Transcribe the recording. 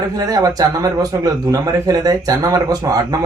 ফেলে দেয়, আবার 4 নম্বরের প্রশ্নগুলো 2 নম্বরে ফেলে দেয়, 4 নম্বরের প্রশ্ন 8 নম্বরে।